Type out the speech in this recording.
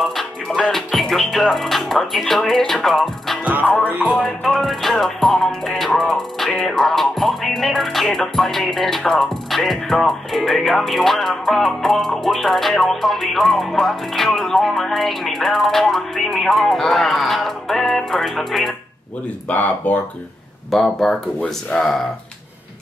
You better keep your strap or get your head took off. I'm recording through the jail phone, I'm dead raw, dead raw. Most these niggas scared to fight, they that soft, that soft. They got me wearing Bob Barker, wish I had on something long. Prosecutors wanna hang me, they don't wanna see me home. I'm not a bad person. What is Bob Barker? Bob Barker was